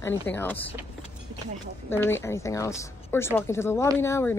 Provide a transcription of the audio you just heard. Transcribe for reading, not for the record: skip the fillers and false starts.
Anything else. Can I help you? Literally anything else. We're just walking to the lobby now. We're gonna